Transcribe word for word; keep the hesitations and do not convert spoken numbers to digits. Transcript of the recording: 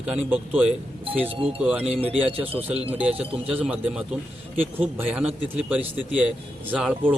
ठिकाणी बघतोय फेसबुक आणि मीडियाच्या, सोशल मीडियाच्या तुमच्याच माध्यमातून की खूप भयानक तिथली परिस्थिती आहे. जाळपोळ.